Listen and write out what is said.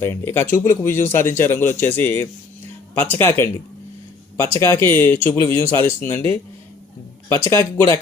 ఇక చూపులకు విజయం సాధించే రంగులు వచ్చేసి పచ్చకాకి అండి. పచ్చకాకి చూపులు విజయం సాధిస్తుందండి. పచ్చకాకి కూడా.